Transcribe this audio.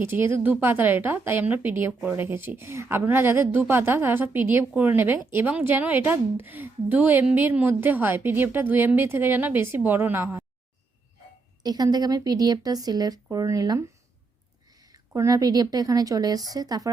যেহেতু দু পাতার এটা, তাই আমরা পিডিএফ করে রেখেছি। আপনারা যাদের দু পাতা তারা সব পিডিএফ করে নেবেন এবং যেন এটা 2 এমবির মধ্যে হয়, পিডিএফটা 2 এমবি থেকে যেন বেশি বড় না হয়। এখান থেকে আমি পিডিএফটা সিলেক্ট করে নিলাম। করে নেওয়ার পিডিএফটা এখানে চলে এসছে। তারপর।